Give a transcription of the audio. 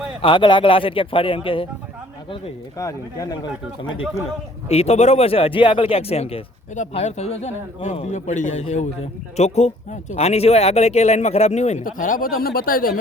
આગળ આગળ આ સાઈડ ક્યાંક ફારી એમ કે છે. આગળ કઈ એક આ રહ્યું, ક્યાં નંગલ હતું તમે દેખ્યું ને? એ તો બરોબર છે, હજી આગળ ક્યાંક છે એમ કે છે. એ તો ફાયર થયું છે ને, એ દીવો પડી જાય છે એવું છે. ચોખ્ખું? હા, ચોખ્ખું. આની સિવાય આગળ એકે લાઈનમાં ખરાબ નહીં હોય ને? તો ખરાબ હોય તો અમને બતાવી દો. અમે.